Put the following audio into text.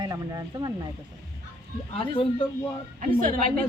महिला मंडळांचं म्हणणं आहे तसं. आजपर्यंत बुवा आणि सर्वांनी.